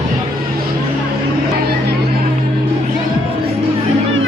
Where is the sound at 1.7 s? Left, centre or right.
Right.